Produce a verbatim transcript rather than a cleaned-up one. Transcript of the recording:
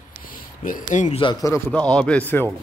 Ve en güzel tarafı da A B S olması.